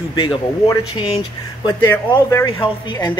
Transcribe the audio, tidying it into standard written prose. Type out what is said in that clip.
Big of a water change, but they're all very healthy and